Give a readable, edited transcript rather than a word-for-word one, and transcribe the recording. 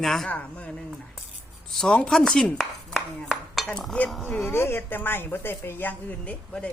นะ ค่ะ มื้อหนึ่งนะ 2,000 ชิ้น แม่น คันเฮ็ดอีหลีเด้ เฮ็ดแต่ไม้ บ่ได้ไปอย่างอื่นเด้ บ่ได้